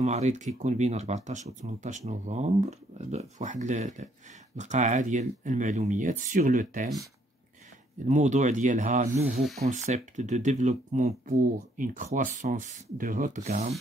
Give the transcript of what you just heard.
المعرض كيكون بين 14 و 18 نوفمبر في واحد القاعة ديال المعلوميات. Sur le thème، الموضوع ديالها nouveau concept de développement pour une croissance de haute gamme.